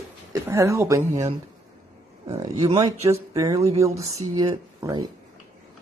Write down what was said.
If I had a helping hand, you might just barely be able to see it right.